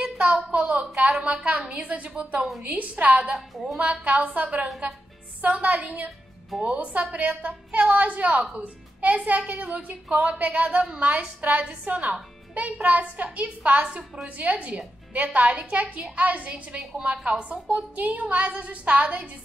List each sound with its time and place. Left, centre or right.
0.0 s a sound: right
1.8 s a woman's voice: right
3.3 s a woman's voice: centre
3.7 s a woman's voice: right